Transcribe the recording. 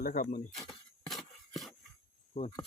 แล้วครับมื้อนี้ พู้น